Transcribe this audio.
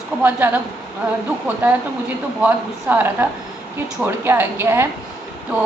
उसको बहुत ज़्यादा दुख होता है। तो मुझे तो बहुत गुस्सा आ रहा था कि छोड़ के आ गया है। तो।